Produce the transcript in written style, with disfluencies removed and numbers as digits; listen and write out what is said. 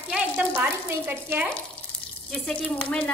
किया है, एकदम बारीक नहीं कट किया है, जिससे कि मुंह में न।